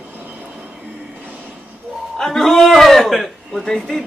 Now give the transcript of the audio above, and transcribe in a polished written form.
Ah, no. Nia. Uta isti.